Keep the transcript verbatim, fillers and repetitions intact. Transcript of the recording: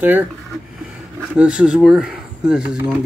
There. This is where this is going to